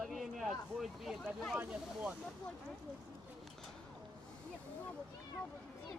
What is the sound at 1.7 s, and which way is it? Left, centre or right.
Speech, centre.